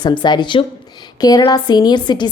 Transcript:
സംസാരിച്ചു. കേരള സീനിയർ.